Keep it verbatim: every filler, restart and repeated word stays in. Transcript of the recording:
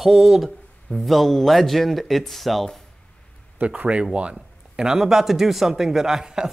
Behold the legend itself, the Cray one. And I'm about to do something that I have